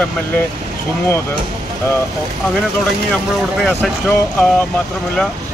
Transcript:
MLA Sumod, അങ്ങനെ തുടങ്ങി നമ്മളിവിടുത്തെ SHO മാത്രമല്ല.